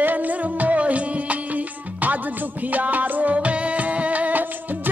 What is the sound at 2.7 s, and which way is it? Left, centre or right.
Music, right.